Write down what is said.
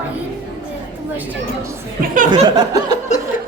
ತುಂಬ ಇಷ್ಟ ಆಯಿತು.